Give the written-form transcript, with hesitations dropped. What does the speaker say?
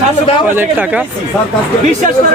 অনেক টাকা। বিশ্বাস।